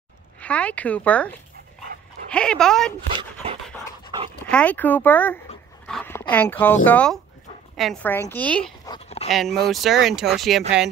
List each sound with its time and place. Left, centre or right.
0.4 s a woman's voice: centre
3.4 s dog: right
4.5 s a woman's voice: centre
8.8 s a sound: left
9.3 s a woman's voice: centre